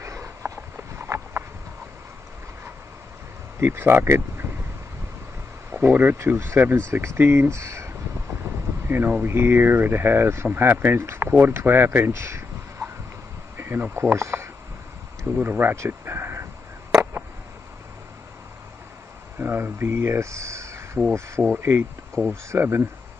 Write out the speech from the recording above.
Deep socket, quarter to 7/16. And over here it has from half inch, quarter to half inch, and of course a little ratchet. VS 44807.